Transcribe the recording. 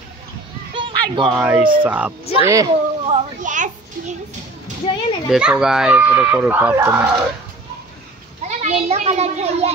भाई साहब, ए। देखो गाइस, रुको रुको, आपको मैं येलो कलर है ये।